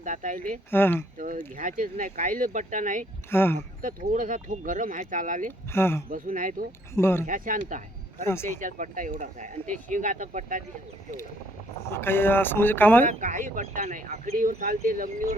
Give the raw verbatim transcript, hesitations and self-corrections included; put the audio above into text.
दातायले हां हां तर घ्यायचेच नाही, कायले बट्टा नाही. हां हां फक्त थोडासा तो गरम आहे चालाले. हां हां बसून आहे तो. बरं. ह्या शांत आहे, खरंच त्याच्यात बट्टा एवढाच आहे आणि ते शिंगाचा बट्टा एवढा. काही असं म्हणजे कामा काही बट्टा नाही, आकडीवर चालते, लमणीवर.